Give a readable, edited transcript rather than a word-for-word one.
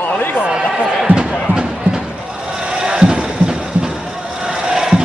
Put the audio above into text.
了一个。